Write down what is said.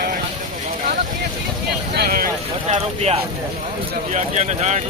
50 રૂપિયા. 11 ને 60.